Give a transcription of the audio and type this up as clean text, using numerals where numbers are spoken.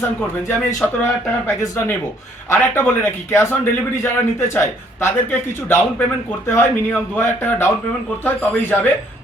করবেন যে আমি এই 17,000 টাকার প্যাকেজটা নেব। আর একটা বলে রাখি, cash on delivery যারা নিতে চায় তাদেরকে কিছু ডাউন পেমেন্ট করতে হয়, মিনিমাম 2,000 টাকা ডাউন পেমেন্ট করতে হয়, তবেই যাবে।